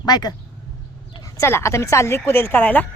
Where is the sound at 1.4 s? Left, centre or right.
Left.